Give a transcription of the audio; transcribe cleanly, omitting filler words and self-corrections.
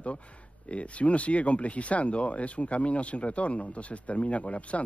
Si uno sigue complejizando, es un camino sin retorno, entonces termina colapsando.